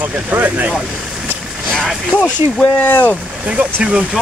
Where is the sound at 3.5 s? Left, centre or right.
Right.